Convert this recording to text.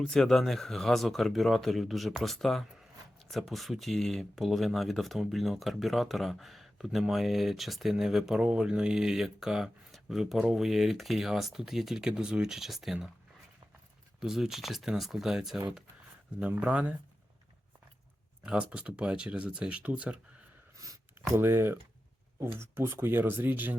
Конструкція даних газокарбюраторів дуже проста. Це, по суті, половина від автомобільного карбюратора. Тут немає частини випаровувальної, яка випаровує рідкий газ. Тут є тільки дозуюча частина. Дозуюча частина складається от з мембрани. Газ поступає через оцей штуцер. Коли в пуску є розрідження,